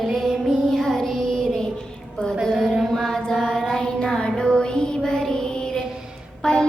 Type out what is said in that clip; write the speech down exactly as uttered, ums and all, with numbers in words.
मी हरी रे, पदर माझा राहीना डोई भरी रे. पहिले.